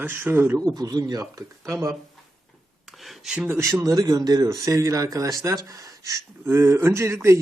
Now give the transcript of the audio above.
Şöyle upuzun yaptık. Tamam. Şimdi ışınları gönderiyoruz. Sevgili arkadaşlar, öncelikle